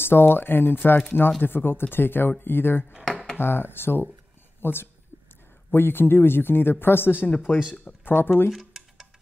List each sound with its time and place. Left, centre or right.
0.0 s speech: left
7.2 s speech: left
7.7 s speech: left
8.5 s a sound: centre